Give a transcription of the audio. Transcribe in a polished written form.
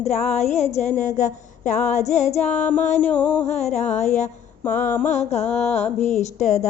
ചന്ദ്രായ Janaka രാജജാ മനോഹരായ മാമകാഭീഷ്ടദായ.